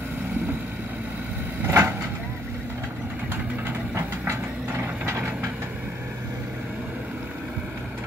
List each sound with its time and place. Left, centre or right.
1.7 s vehicle: right
3.9 s vehicle: right